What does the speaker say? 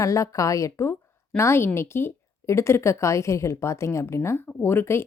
நல்லா காயட்டும். நான் இன்றைக்கி எடுத்திருக்க காய்கறிகள் பார்த்தீங்க அப்படின்னா, ஒரு கை